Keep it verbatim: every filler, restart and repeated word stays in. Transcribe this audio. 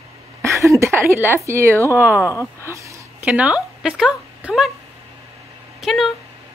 Daddy left you, huh? Keno, let's go. Come on. Keno.